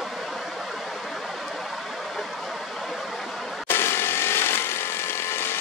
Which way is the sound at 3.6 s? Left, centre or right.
Left.